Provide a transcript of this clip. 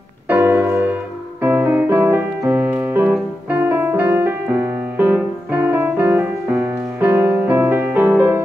(no speech)